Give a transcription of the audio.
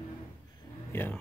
Yeah.